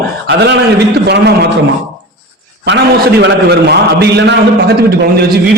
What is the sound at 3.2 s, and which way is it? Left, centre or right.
A man's voice, right.